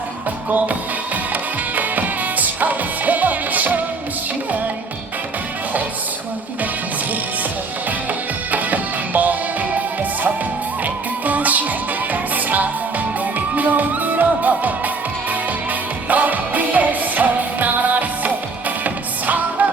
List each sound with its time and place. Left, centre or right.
0.5 s music: right
8.4 s music: right
16.0 s music: right